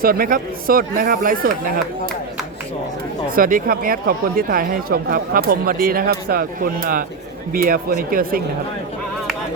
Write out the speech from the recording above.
สดไหมครับ สดนะครับไลฟ์สดนะครับ สวัสดีครับแอดขอบคุณที่ถ่ายให้ชมครับ ครับผมสวัสดีนะครับสำหรับคุณ เบียร์เฟอร์นิเจอร์ซิ่งนะครับ